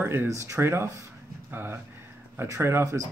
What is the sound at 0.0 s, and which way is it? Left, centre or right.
Speech, right.